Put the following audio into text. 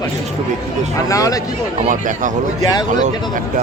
বিশিষ্ট ব্যক্তিদের সঙ্গে আমার দেখা হলো, ভালো একটা।